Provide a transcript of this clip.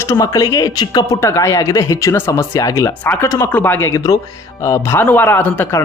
ಮಕ್ಕಳಿಗೆ ಚಿಕ್ಕ ಪುಟ್ಟ ಗಾಯ ಆಗಿದೆ, ಹೆಚ್ಚಿನ ಸಮಸ್ಯೆ ಆಗಿಲ್ಲ. ಸಾಕಷ್ಟು ಮಕ್ಕಳು ಭಾಗಿಯಾಗಿದ್ರು. ಭಾನುವಾರ ಆದಂಥ ಕಾರಣ.